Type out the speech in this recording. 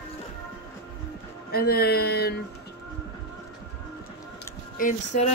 And then instead